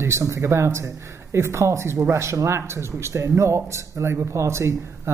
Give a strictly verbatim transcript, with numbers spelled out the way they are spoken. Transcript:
Do something about it. If parties were rational actors, which they're not, the Labour Party.